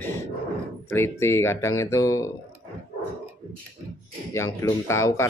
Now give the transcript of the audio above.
Teliti, kadang itu yang belum tahu kan.